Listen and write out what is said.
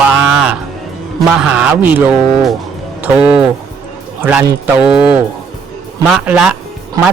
วา มหาวิโร โท รันโต มะละมั